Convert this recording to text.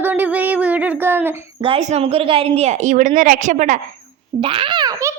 അതുകൊണ്ട് ഇവർ ഈ വീട് എടുക്കാന്ന്. ഗായ്സ്, നമുക്കൊരു കാര്യം ചെയ്യാം, ഇവിടുന്ന് രക്ഷപ്പെടാം. ഡാ.